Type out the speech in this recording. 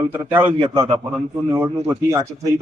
पवित्रा त्यावेळेस घेतला होता, परंतु निवडणूक होती, आचारसंहिता.